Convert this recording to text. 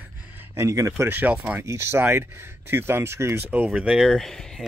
And you're going to put a shelf on each side, two thumb screws over there.